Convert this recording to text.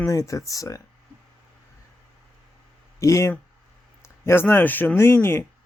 Це. І я знаю, що нині.